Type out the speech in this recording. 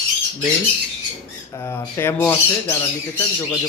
Mail, ট্যামও আছে, যারা নিতে চান যোগাযোগ।